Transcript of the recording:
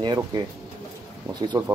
Que nos hizo el favor.